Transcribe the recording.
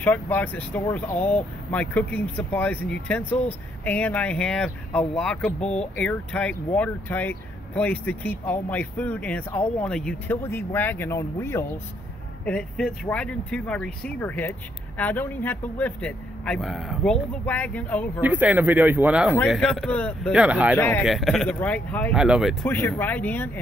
Chuck box that stores all my cooking supplies and utensils, and I have a lockable, airtight, watertight place to keep all my food, and it's all on a utility wagon on wheels, and it fits right into my receiver hitch. I don't even have to lift it. I roll the wagon over. You can stay in the video if you want. I don't care. Crank up the You gotta hide. I don't care. To the right height. I love it. Push it right in.